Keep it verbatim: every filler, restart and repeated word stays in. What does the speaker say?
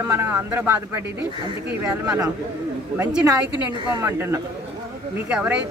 మనం అందరూ బాధపడేది. అందుకే ఈవేళ మనం మంచి నాయకుని ఎన్నుకోమంటున్నాం. మీకు ఎవరైతే.